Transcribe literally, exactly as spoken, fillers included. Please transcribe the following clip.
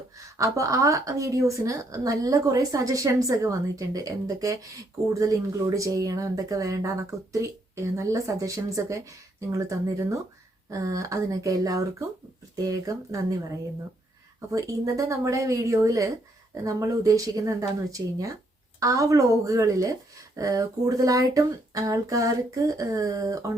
അപ്പോൾ ആ വീഡിയോസിന് നല്ല കുറേ സജഷൻസ് ഒക്കെ വന്നിട്ടുണ്ട്. എന്തൊക്കെ കൂടുതൽ ഇൻക്ലൂഡ് ചെയ്യണം, എന്തൊക്കെ വേണ്ട എന്നൊക്കെ ഒത്തിരി നല്ല സജഷൻസ് ഒക്കെ നിങ്ങൾ തന്നിരുന്നു. അതിനൊക്കെ എല്ലാവർക്കും പ്രത്യേകം നന്ദി പറയുന്നു. അപ്പോൾ ഇന്നത്തെ നമ്മുടെ വീഡിയോയിൽ നമ്മൾ ഉദ്ദേശിക്കുന്നത് എന്താണെന്ന് വെച്ച് കഴിഞ്ഞാൽ, ആ വ്ളോഗുകളിൽ കൂടുതലായിട്ടും ആൾക്കാർക്ക്.